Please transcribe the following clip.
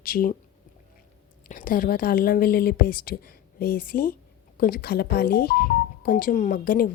తర్వాత అల్లం వెల్లుల్లి పేస్ట్ వేసి కొంచెం కలపాలి, కొంచెం మగ్గనివ్వాలి.